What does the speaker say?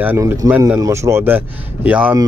يعني، ونتمنى المشروع ده يعم.